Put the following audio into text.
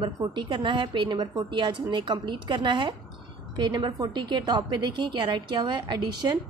Number 40 करना है। Page number 40 आज हमने कंप्लीट करना है। पेज नंबर 40 के टॉप पे देखें क्या राइट किया हुआ है, एडिशन।